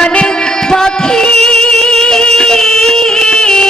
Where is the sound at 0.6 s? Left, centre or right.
Left.